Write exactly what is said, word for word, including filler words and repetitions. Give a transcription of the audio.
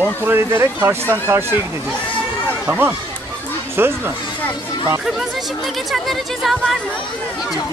Kontrol ederek karşıdan karşıya gideceğiz. Tamam. Söz mü? Tamam. Kırmızı ışıkta geçenlere ceza var mı?